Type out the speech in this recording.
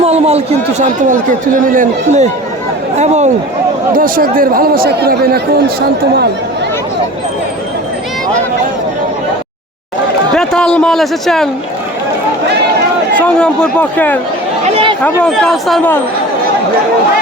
মাল কিন্তু শান্তমালকে তুলে নিলেন খুলে এবং দর্শকদের ভালোবাসা কুড়াবেন এখন শান্তমাল। বেতাল মাল এসেছেন সংগ্রামপুর পক্ষের এবং কাউসার মাল।